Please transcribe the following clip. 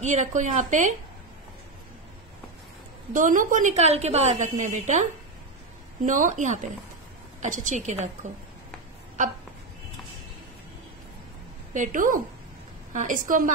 ये रखो यहाँ पे, दोनों को निकाल के बाहर रखना है बेटा। नो, यहाँ पे रखो। अच्छा ठीक है, रखो। अब बेटू, हाँ इसको हम।